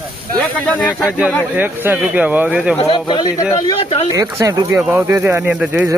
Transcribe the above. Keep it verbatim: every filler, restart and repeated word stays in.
એક હજાર એક હજાર એકસઠ રૂપિયા ભાવ થયો છે. મોવા પત્તી છે, એકસઠ રૂપિયા ભાવ થયો છે. આની અંદર જોઈ.